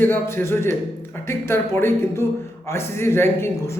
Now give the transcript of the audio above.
Cup শেষ হয়েছে, আর ঠিক তারপরেই কিন্তু আইসিসি র্যাঙ্কিং ঘোষণা।